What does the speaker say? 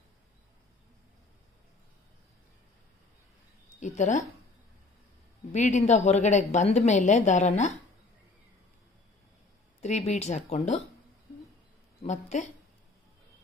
ಈ ಥರ ಬೀಡಿಂದ ಹೊರಗಡೆ ಬಂದ ಮೇಲೆ ದಾರನ 3 ಬೀಡ್ಸ್ ಹಾಕ್ಕೊಂಡು ಮತ್ತೆ.